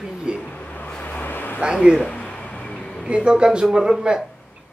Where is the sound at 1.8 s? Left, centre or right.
Centre.